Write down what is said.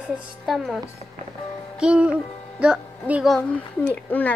Necesitamos una.